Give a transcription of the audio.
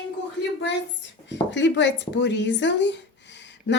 Хлібець. Хлібець порізали.